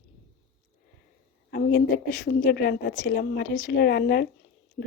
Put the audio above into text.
আমি কিন্তু একটা সুন্দর ঘ্রাণ পাচ্ছিলাম। মাটির চুলায় রান্নার।